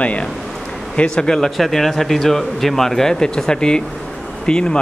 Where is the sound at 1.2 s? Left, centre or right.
Centre.